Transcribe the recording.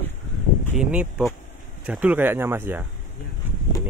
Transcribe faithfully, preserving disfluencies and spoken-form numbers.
Ini box jadul kayaknya Mas ya. Ya. Ini.